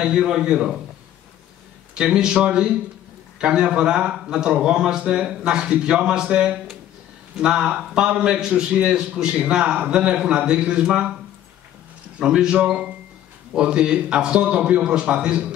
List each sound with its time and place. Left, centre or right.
0.0 s a man's voice: centre
2.0 s a man's voice: centre
12.2 s a man's voice: centre